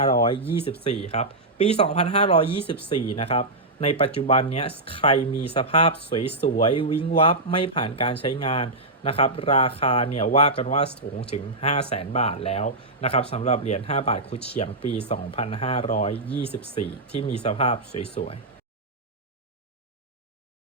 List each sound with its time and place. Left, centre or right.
0.0 s speech: centre
10.8 s speech: left
11.3 s speech: left
16.1 s speech: centre
17.2 s speech: left